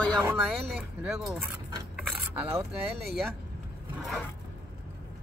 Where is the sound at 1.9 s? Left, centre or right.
Centre.